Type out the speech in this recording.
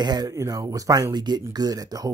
Had, you know, was finally getting good at the whole